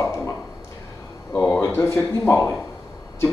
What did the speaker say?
Атома. Это эффект немалый. Тем